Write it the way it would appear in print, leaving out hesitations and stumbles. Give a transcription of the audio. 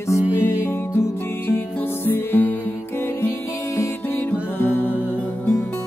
Respeito de você, querido irmão.